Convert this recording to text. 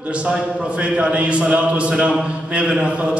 Ndërsa Profeti alejhi salatu ue selam neve na thotë.